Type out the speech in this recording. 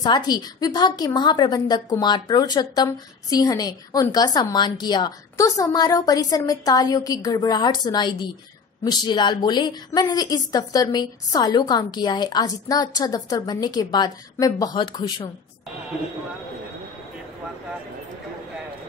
साथ ही विभाग के महाप्रबंधक कुमार पुरुषोत्तम सिंह ने उनका सम्मान किया। तो समारोह परिसर में तालियों की गड़बड़ाहट सुनाई दी। मिश्रीलाल बोले, मैंने इस दफ्तर में सालों काम किया है, आज इतना अच्छा दफ्तर बनने के बाद मैं बहुत खुश हूँ।